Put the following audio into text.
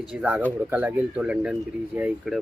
जी जागा हुडका लागेल तो लंडन ब्रिज आहे इकडं.